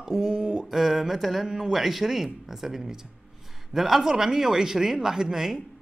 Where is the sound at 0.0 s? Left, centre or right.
Right.